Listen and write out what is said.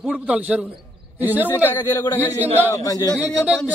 పూడుపుతాను చెరువుని. ఈ చెరువు.